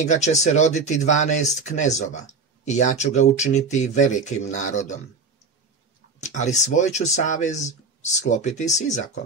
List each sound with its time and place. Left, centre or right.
0.0 s speech: left
6.2 s speech: left